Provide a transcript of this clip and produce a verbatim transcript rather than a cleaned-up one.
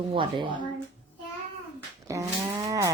งวดเลย จ้า